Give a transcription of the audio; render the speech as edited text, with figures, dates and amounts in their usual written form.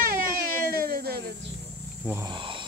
와.